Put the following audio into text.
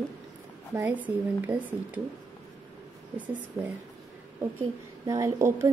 By C1 plus C2, this is square. Okay, now I'll open.